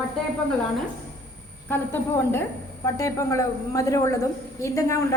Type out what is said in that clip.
വട്ടയപ്പങ്ങളാണ്. കലത്തപ്പമുണ്ട്, വട്ടയപ്പങ്ങൾ മധുരമുള്ളതും ഈന്തങ്ങ.